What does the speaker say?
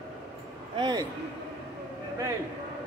Hey, Bem.